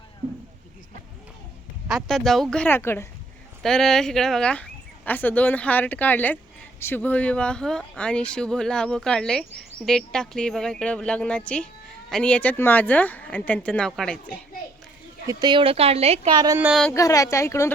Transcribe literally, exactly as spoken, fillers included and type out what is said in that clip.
आता जाऊ घराकडं. तर इकडं बघा, असं दोन हार्ट काढलेत, शुभविवाह आणि शुभ लाभ काढले. डेट टाकली बघा इकडं लग्नाची आणि याच्यात माझं आणि त्यांचं नाव काढायचंय. इथं एवढं काढलंय कारण अं, घराच्या इकडून.